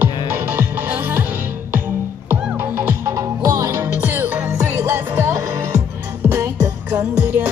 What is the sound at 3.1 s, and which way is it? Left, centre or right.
Music, right.